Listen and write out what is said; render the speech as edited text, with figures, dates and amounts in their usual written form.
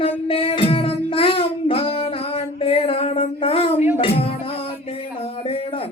நன்னே நானன்னாம் தானே நானன்னாம் தானே நானே.